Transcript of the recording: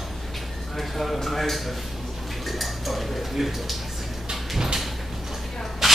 I have a nice.